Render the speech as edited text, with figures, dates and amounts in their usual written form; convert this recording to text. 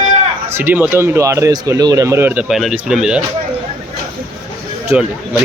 City మొత్తం మీరు order చేసుకోండి. ఒక నెంబర్ పెడతా పైన డిస్ప్లే మీద, చూడండి. మనకి.